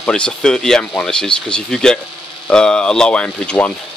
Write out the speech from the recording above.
But it's a 30 amp one, this is, because if you get a low ampage one,